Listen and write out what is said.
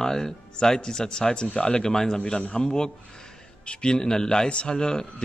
Seit dieser Zeit sind wir alle gemeinsam wieder in Hamburg, spielen in der Laeiszhalle.